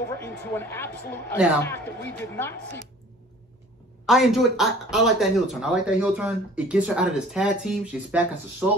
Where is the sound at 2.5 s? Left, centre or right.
Right.